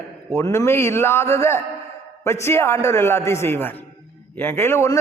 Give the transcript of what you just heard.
ஒண்ணுமே இல்லாததை வச்சு ஆண்டவர் எல்லாத்தையும் செய்வார். என் கையில ஒண்ணு.